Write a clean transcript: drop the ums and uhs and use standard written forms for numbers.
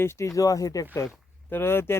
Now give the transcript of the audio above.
ST जो आहे tractor, तर त्या.